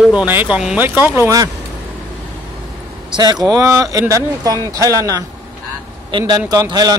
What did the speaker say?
Đồ này còn mới cốt luôn ha. Xe của In đánh con Thailand nè. In đánh con Thailand.